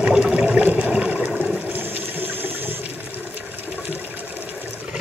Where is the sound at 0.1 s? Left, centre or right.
Right.